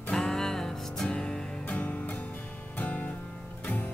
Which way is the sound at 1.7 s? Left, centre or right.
Left.